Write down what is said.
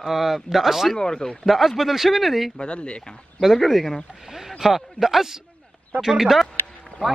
دا اس بدل شوی نه دی؟ بدل دی کنه. بدل کړی دی کنه. ها، د اس چونګې دا.